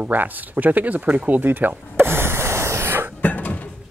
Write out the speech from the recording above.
Rest, which I think is a pretty cool detail.